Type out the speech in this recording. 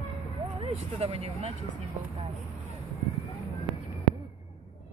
Знаешь, что там они начали с ним болтать.